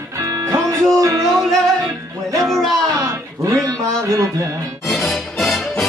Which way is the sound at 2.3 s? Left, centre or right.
Right.